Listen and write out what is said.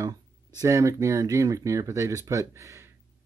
Sam McNear and Gene McNear, but they just put